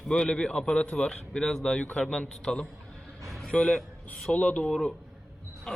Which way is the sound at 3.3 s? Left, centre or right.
Centre.